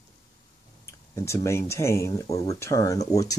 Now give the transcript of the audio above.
And to maintain or return or to